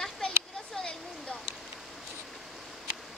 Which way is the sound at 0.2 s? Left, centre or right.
Centre.